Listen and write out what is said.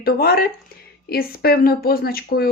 Товари із певною позначкою.